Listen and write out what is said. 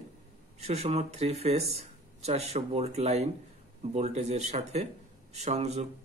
সুষম 3 phase 400 volt line ভোল্টেজের সাথে সংযুক্ত।